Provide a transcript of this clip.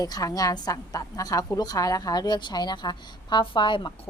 ค่ะงานสั่งตัดนะคะ คุณลูกค้านะคะเลือกใช้นะคะ ผ้าฝ้ายหมัก